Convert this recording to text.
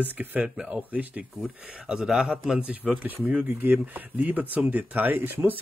Das gefällt mir auch richtig gut. Also da hat man sich wirklich Mühe gegeben. Liebe zum Detail. Ich muss